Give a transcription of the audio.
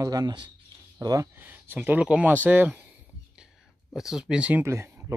Más ganas, ¿verdad? Entonces lo que vamos a hacer, esto es bien simple. Lo